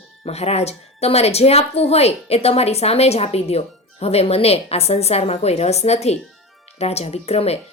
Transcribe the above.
મહારાજ, તમારે જે આપવું હોય એ તમારી સામે જ આપી દ્યો. હવે મને આ સંસારમાં કોઈ રસ નથી. રાજા વિક્રમે